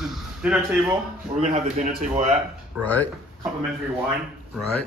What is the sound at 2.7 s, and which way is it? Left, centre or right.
Speech, centre.